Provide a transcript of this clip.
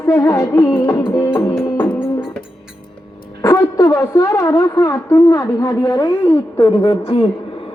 Haçi de. Fottí bosór añára fañttún maçi haçiyaré it toiri goijjí.